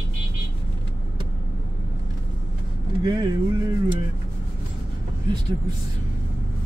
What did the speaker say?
গাড়ি উল্লে চেষ্টা করছি।